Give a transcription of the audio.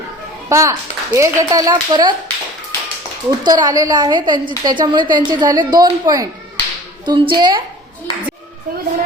पहा, ए गटाला परत उत्तर आलेलं आहे त्यांचे, त्याच्यामुळे त्यांचे झाले 2 पॉईंट. तुमचे. संविधान.